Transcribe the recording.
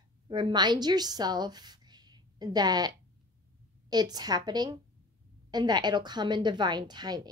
Remind yourself that it's happening and that it'll come in divine timing.